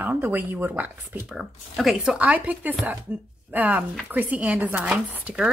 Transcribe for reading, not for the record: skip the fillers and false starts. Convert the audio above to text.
The way you would wax paper. Okay, so I picked this up, Krissyanne Designs sticker.